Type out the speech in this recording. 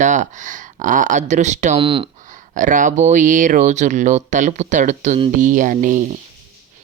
ఆ అదృష్టం రాబోయే రోజుల్లో తలుపు తడుతుంది అని.